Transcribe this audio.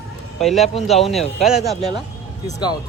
पहिले आपण जाऊन येऊ. काय जायचं आपल्याला? तिसगाव.